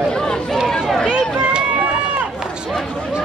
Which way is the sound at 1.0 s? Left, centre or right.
Left.